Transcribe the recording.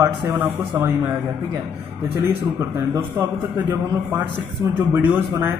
Part 7 आपको समझ में आ गया, ठीक है। तो चलिए शुरू करते हैं दोस्तों। अभी तक जब हम लोग पार्ट 6 में जो वीडियोस बनाए